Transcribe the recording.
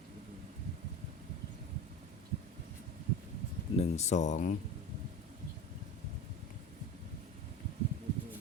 12